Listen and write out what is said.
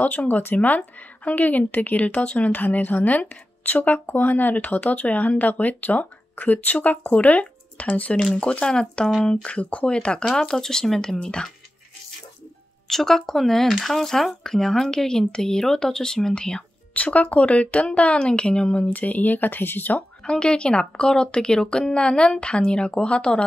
떠준 거지만 한길긴뜨기를 떠주는 단에서는 추가코 하나를 더 떠줘야 한다고 했죠. 그 추가코를 단수리민 꽂아놨던 그 코에다가 떠주시면 됩니다. 추가코는 항상 그냥 한길긴뜨기로 떠주시면 돼요. 추가코를 뜬다는 개념은 이제 이해가 되시죠? 한길긴 앞걸어뜨기로 끝나는 단이라고 하더라도.